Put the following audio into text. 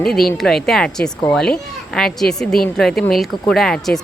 దీంట్లో అయితే యాడ్ చేసుకోవాలి. యాడ్ చేసి దీంట్లో అయితే మిల్క్ కూడా యాడ్ చేసుకోవాలి.